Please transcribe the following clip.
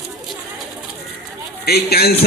এই ক্যান্সার।